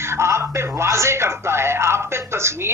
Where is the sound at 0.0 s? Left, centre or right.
Right.